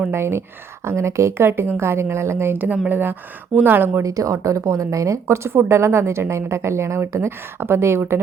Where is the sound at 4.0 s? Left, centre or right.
Right.